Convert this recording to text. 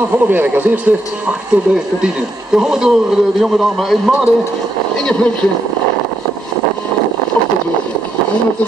Volleberg als eerste achter de kantine. Gevolgd door de jonge dame uit Maden, Inge Flimsen. Op de tweede plek. En op de